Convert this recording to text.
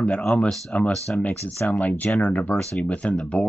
That almost makes it sound like gender diversity within the board.